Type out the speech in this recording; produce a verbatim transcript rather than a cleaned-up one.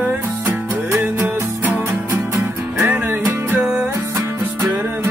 In the swamp, and a Hingus spreading.